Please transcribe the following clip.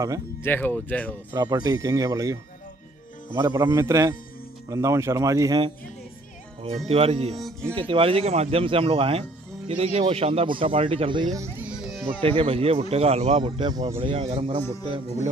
जय हो जय हो। प्रॉपर्टी किंग है बड़ी। हमारे परम मित्र हैं वृंदावन शर्मा जी हैं और तिवारी जी हैं। इनके तिवारी जी के माध्यम से हम लोग आए हैं। ये देखिए वो शानदार भुट्टा पार्टी चल रही है। भुट्टे के भजिए, भुट्टे का हलवा, भुट्टे बढ़िया गरम गरम भुट्टे उबले।